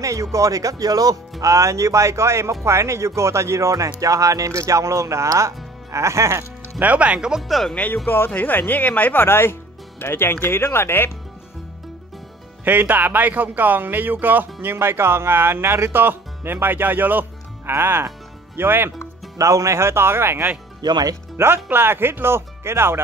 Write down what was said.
Nezuko thì cất vô luôn. Như bay có em ốc khoáng Nezuko Tanjiro này, cho hai anh em vô trong luôn đó. Nếu bạn có bức tượng Nezuko thì có thể nhét em ấy vào đây để trang trí rất là đẹp. Hiện tại bay không còn Nezuko nhưng bay còn Naruto nên bay cho vô luôn. Vô em. Đầu này hơi to các bạn ơi. Vô mày. Rất là khít luôn. Cái đầu.